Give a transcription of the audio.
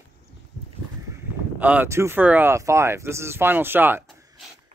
2 for 5. This is his final shot.